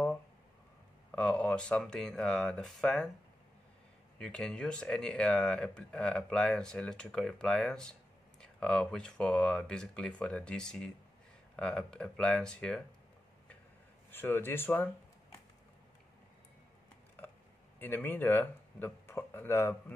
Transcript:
Or something, the fan. You can use any appliance, electrical appliance, which for basically for the DC appliance here. So this one in the middle, the